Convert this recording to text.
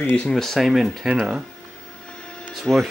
Using the same antenna, it's working.